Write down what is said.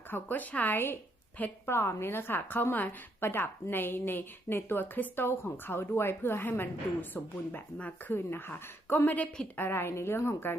เขาก็ใช้เพชรปลอมนี่แหละค่ะเข้ามาประดับในตัวคริสตัลของเขาด้วยเพื่อให้มันดูสมบูรณ์แบบมากขึ้นนะคะ ก็ไม่ได้ผิดอะไรในเรื่องของการ